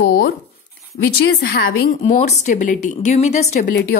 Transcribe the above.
4, which is having more stability. Give me the stability.